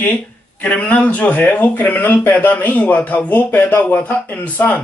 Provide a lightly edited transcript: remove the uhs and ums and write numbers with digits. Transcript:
Criminal जो है वो क्रिमिनल पैदा नहीं हुआ था, वो पैदा हुआ था इंसान।